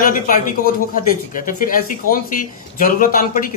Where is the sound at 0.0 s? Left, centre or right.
Left.